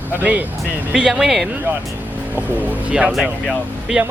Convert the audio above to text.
นี่ พี่ยังไม่เห็น ยอดนี่ โอ้โหเชี่ยวเรื่อง ยอดแต่งอย่างเดียว พี่ยัง